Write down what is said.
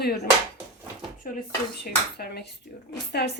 Alıyorum. Şöyle size bir şey göstermek istiyorum. İsterseniz